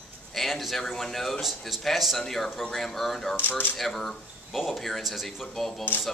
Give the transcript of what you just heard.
And as everyone knows, this past Sunday our program earned our first ever bowl appearance as a football bowl.